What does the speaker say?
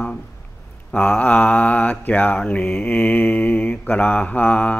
阿迦尼格拉哈。